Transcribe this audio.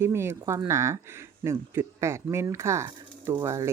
ที่มีความหนา 1.8 มิลค่ะ ตัวเหล็ก